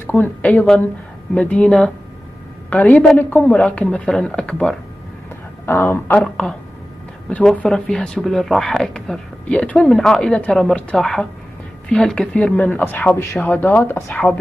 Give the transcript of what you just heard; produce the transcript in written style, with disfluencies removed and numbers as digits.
تكون أيضا مدينة قريبة لكم ولكن مثلا أكبر، أرقى، متوفرة فيها سبل الراحة أكثر. يأتون من عائلة ترى مرتاحة، فيها الكثير من أصحاب الشهادات، أصحاب.